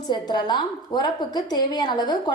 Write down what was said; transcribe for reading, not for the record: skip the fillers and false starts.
சேர்த்துடலாம். உரப்புக்கு தேவையான அளவு.